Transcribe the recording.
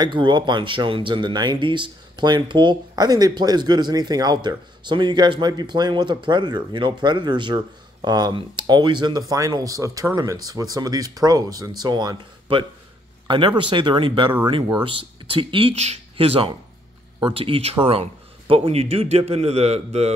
I grew up on Schoens in the 90s playing pool. I think they play as good as anything out there. Some of you guys might be playing with a Predator. You know, Predators are always in the finals of tournaments with some of these pros and so on. But I never say they're any better or any worse. To each his own, or to each her own. But when you do dip into the